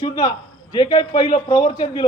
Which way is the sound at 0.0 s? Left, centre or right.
Centre.